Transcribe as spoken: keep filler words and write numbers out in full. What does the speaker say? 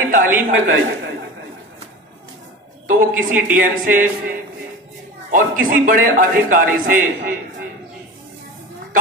तालीम में करे तो वो किसी डीएम से और किसी बड़े अधिकारी से।